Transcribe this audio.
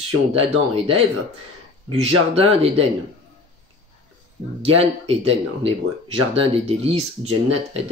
D'Adam et d'Ève du jardin d'Éden. Gan Eden en hébreu, jardin des délices, Jannat Eden.